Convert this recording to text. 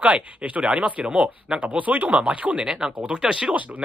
深い人でありますけども、なんかもうそういうとこまで巻き込んでね、なんか音喜多指導しろ、